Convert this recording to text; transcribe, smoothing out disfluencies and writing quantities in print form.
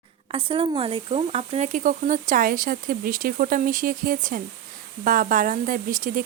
আসসালামু আলাইকুম। আপনারা কি কখনো চায়ের সাথে বৃষ্টির ফোঁটা মিশিয়ে খেয়েছেন বা বারান্দায় বৃষ্টি?